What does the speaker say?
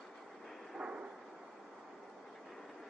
(no speech)